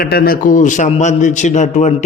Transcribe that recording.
ఘటనకు సంబంధించినటువంటి.